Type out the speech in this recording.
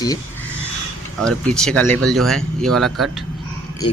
और पीछे का लेवल जो है ये वाला कट।